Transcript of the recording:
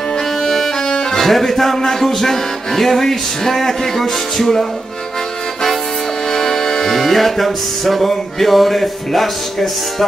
Żeby tam na górze nie wyjść na jakiegoś ciula. Ja tam z sobą biorę flaszkę.